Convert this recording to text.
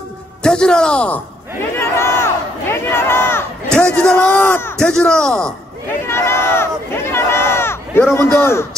퇴진하라! 퇴진하라! 퇴진하라! 퇴진하라! 여러분들.